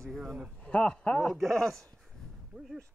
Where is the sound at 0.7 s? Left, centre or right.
Centre.